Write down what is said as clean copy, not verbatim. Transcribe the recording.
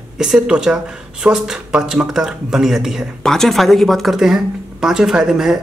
इससे त्वचा स्वस्थ व चमकदार बनी रहती है। पांचवें फायदे की बात करते हैं। पांचवें फायदे में है